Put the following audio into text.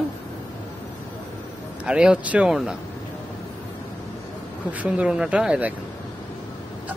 আর এ হচ্ছে ওড়না, খুব সুন্দর ওড়নাটা, এই দেখেন।